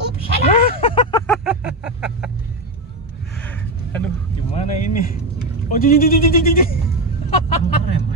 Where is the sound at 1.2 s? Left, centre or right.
Centre.